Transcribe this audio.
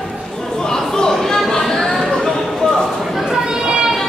천천히.